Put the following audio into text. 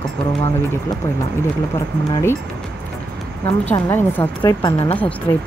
போகிறோம். வாங்க வீடியோக்குள்ளே போயிடலாம். வீடியோக்குள்ளே போகிறதுக்கு முன்னாடி நம்ம சேனலை நீங்கள் சப்ஸ்கிரைப் பண்ணலன்னா சப்ஸ்கிரைப்.